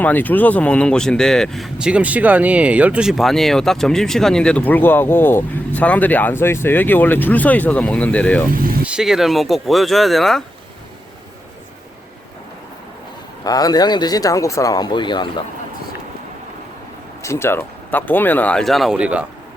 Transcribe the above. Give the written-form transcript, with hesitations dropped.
많이 줄 서서 먹는 곳인데 지금 시간이 12시 반이에요. 딱 점심시간인데도 불구하고 사람들이 안 서 있어요. 여기 원래 줄 서 있어서 먹는 데래요. 시계를 뭐 꼭 보여줘야 되나? 아, 근데 형님들 진짜 한국 사람 안 보이긴 한다. 진짜로. 딱 보면은 알잖아, 우리가.